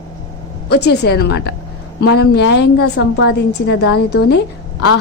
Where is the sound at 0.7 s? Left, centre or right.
Left.